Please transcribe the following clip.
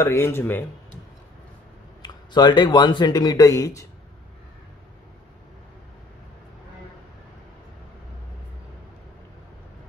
Range में। So I'll take 1 centimeter each.